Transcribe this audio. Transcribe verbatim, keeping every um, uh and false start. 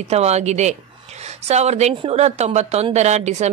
ವಾಗಿದೆ. ಸಾವಿರದ ಎಂಟುನೂರ ತೊಂಬತ್ತೊಂದರ ಡಿಸೆಂಬರ್.